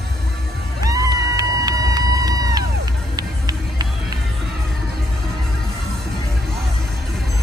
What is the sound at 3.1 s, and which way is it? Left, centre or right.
Music, centre.